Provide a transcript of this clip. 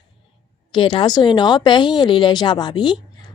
ကဲဒါဆိုရင်တော့ပဲဟင်းရည်လေးလည်းရပါပြီ။